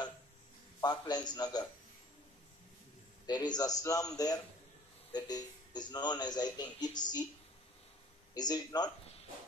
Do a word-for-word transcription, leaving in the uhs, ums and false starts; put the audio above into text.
Parklands Nagar. There is a slum there that is known as, I think, Deep Sea. Is it not?